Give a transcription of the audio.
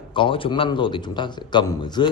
Có cái chống lăn rồi thì chúng ta sẽ cầm ở dưới.